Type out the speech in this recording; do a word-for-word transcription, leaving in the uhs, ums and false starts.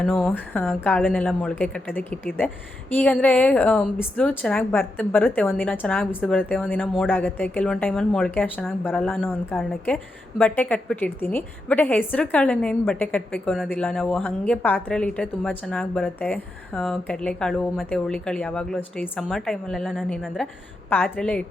ನಾನು ಕಾಳನ್ನೆಲ್ಲ ಮೊಳಕೆ ಕಟ್ಟೋದಕ್ಕೆ ಇಟ್ಟಿದ್ದೆ. ಈಗಂದರೆ ಬಿಸಿಲು ಚೆನ್ನಾಗಿ ಬರ್ತ ಬರುತ್ತೆ, ಒಂದಿನ ಚೆನ್ನಾಗಿ ಬಿಸಿಲು ಬರುತ್ತೆ, ಒಂದಿನ ಮೋಡ ಆಗುತ್ತೆ. ಕೆಲವೊಂದು ಟೈಮಲ್ಲಿ ಮೊಳಕೆ ಅಷ್ಟು ಚೆನ್ನಾಗಿ ಬರಲ್ಲ ಅನ್ನೋ ಒಂದು ಕಾರಣಕ್ಕೆ ಬಟ್ಟೆ ಕಟ್ಬಿಟ್ಟಿರ್ತೀನಿ. ಬಟ್ ಹೆಸರು ಕಾಳನ್ನೇನು ಬಟ್ಟೆ ಕಟ್ಟಬೇಕು ಅನ್ನೋದಿಲ್ಲ, ನಾವು ಹಾಗೆ ಪಾತ್ರೆಯಲ್ಲಿ ಇಟ್ಟರೆ ತುಂಬ ಚೆನ್ನಾಗಿ ಬರುತ್ತೆ. ಕಡಲೆಕಾಳು ಮತ್ತು ಹುರುಳಿಕಾಳು ಯಾವಾಗಲೂ ಅಷ್ಟೇ, ಈ ಸಮ್ಮರ್ ಟೈಮಲ್ಲೆಲ್ಲ ನಾನು ಏನಂದರೆ ಪಾತ್ರೆಯಲ್ಲೇ.